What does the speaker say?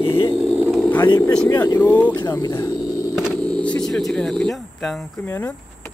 이 바디를 빼시면 이렇게 나옵니다. 스위치를 들여놨군요. 땅 끄면은.